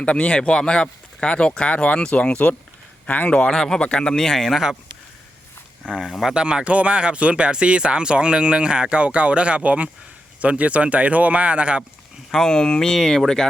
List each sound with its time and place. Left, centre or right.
0.0 s speech: left
3.5 s speech: centre
3.8 s speech: left
4.1 s speech: centre
5.8 s speech: centre
6.3 s speech: centre
12.5 s speech: centre